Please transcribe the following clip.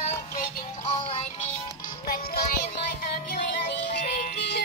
Waving to all I meet, but smiling, my waving.